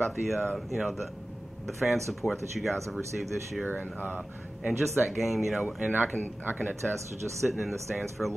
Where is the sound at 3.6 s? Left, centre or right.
Right.